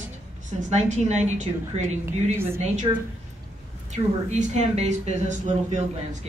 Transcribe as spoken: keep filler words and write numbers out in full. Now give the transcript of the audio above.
Since nineteen ninety-two, creating beauty with nature through her Eastham-based business, Littlefield Landscape.